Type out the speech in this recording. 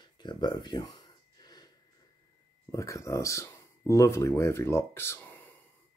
Get a better view. Look at those lovely wavy locks.